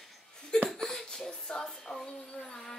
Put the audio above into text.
She sauce all over.